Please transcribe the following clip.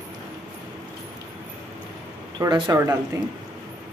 थोड़ा सा और डालते हैं।